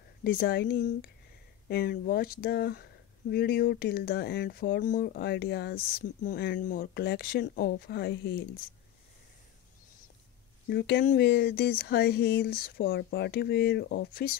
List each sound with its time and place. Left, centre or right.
0.2 s speech: left
10.7 s speech: left